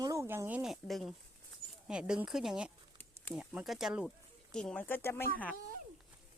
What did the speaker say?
ลูกอย่างนี้เนี่ย ดึง เนี่ยดึงขึ้นอย่างเงี้ย เนี่ยมันก็จะหลุดกิ่งมันก็จะไม่หัก